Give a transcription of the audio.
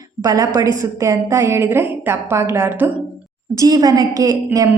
ಬಲಪಡಿಸುತ್ತೆ ಅಂತ ಹೇಳಿದರೆ ತಪ್ಪಾಗಲಾರ್ದು. ಜೀವನಕ್ಕೆ ನೆಮ್ಮದಿ.